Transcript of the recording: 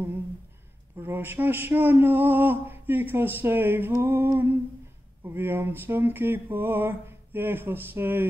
Rosh Hashanah Yikasevun, Uviyom Tzom Kippur Yechasevun.